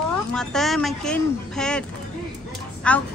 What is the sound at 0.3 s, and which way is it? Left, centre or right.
A woman's voice, centre.